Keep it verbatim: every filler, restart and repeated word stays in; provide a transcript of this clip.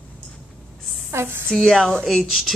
C L H two.